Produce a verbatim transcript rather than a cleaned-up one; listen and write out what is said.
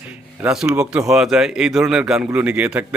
রাসুল ভক্ত হওয়া যায়, এই ধরনের গানগুলো উনি গেয়ে থাকতেন।